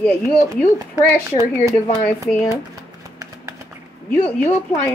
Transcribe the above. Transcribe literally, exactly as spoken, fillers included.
Yeah, you you pressure here, Divine Femme. You you applying.